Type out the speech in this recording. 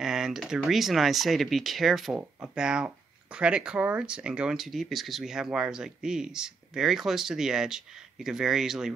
And the reason I say to be careful about credit cards and going too deep is because we have wires like these very close to the edge. You could very easily